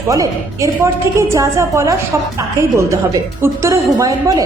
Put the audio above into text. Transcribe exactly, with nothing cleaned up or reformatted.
বলেন, এরপর থেকে যা যা বলার সব তাকেই বলতে হবে। উত্তরে হুমায়ুন বলেন।